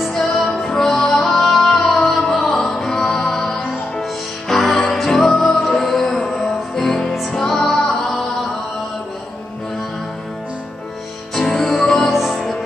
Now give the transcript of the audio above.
Wisdom from on high, and order of things far and nigh. To us the